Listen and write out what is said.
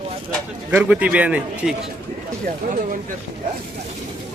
घरगुती बियाणे, ठीक.